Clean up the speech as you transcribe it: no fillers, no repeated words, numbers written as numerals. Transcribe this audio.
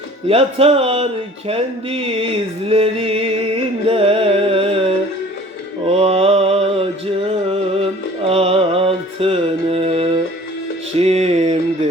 Yatarken dizlerimde o ağacın altını şimdi.